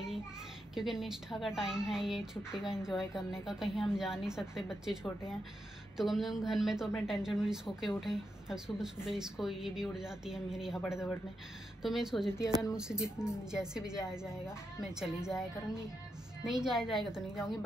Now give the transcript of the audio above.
क्योंकि निष्ठा का टाइम है ये छुट्टी का एंजॉय करने का। कहीं हम जा नहीं सकते, बच्चे छोटे हैं, तो कम से कम घर में तो अपने टेंशन में सो के उठे। अब सुबह सुबह इसको ये भी उड़ जाती है मेरी हबड़ दबड़ में। तो मैं सोच रही थी अगर मुझसे जितनी जैसे भी जाया जाएगा मैं चली जाया करूँगी, नहीं जाया जाएगा तो नहीं जाऊँगी।